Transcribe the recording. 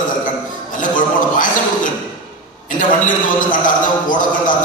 തിരക്കാണ്, വല്ല കുഴപ്പമാണ്, പായസം കൊടുക്കുകയാണ്. എന്റെ വണ്ടിയിലെടുത്ത് വന്ന് കണ്ട അറിഞ്ഞ ബോർഡൊക്കെ കണ്ട.